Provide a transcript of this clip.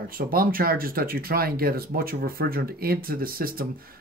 So bomb charge is that you try and get as much of refrigerant into the system.